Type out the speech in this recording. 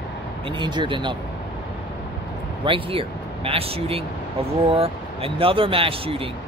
and injured another. Right here, mass shooting, Aurora, another mass shooting.